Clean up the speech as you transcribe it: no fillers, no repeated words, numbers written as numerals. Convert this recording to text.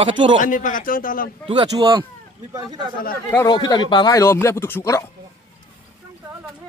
Ka chuang ro. Ani pa ka chuang ta lam. Tu ka chuang. Ka ro khi ta mi pa ngai lom le putuk su ka ro.